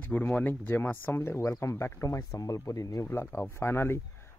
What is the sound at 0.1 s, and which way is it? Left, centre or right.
Speech, centre.